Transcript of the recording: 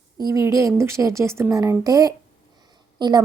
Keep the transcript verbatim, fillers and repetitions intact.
ఈ వీడియో ఎందుకు షేర్ చేస్తున్నానంటే ఇలా.